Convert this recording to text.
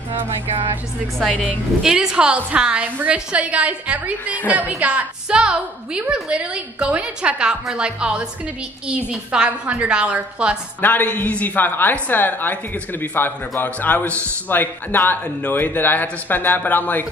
Oh my gosh, this is exciting. It is haul time. We're going to show you guys everything that we got. So we were literally going to check out and we're like, oh, this is going to be easy, $500 plus. Not an easy five. I said, I think it's going to be 500 bucks. I was like, not annoyed that I had to spend that, but I'm like,